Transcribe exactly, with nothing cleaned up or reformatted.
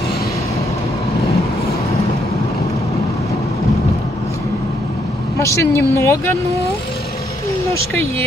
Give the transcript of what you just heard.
Машин немного, но немножко есть.